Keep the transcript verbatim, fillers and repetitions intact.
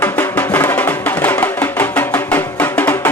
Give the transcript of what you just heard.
(no speech)